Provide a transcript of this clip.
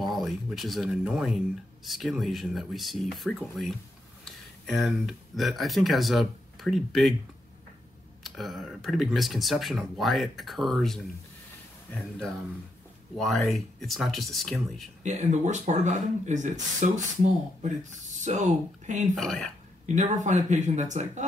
Which is an annoying skin lesion that we see frequently and that I think has a pretty big misconception of why it occurs and why it's not just a skin lesion. Yeah, and the worst part about them is it's so small, but it's so painful. Oh, yeah. You never find a patient that's like, oh,